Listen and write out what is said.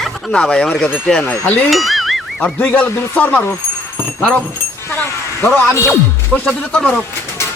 না ভাই, আমার কাছে টেয়া নাই। খালি আর দুই গাল দুটো চর মারো, মারো। ধরো আমি পয়সা দিলে চর মারো।